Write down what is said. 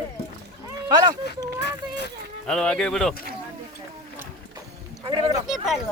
હાલો. હાલો, આગે બઢો. આંગળી પકડો.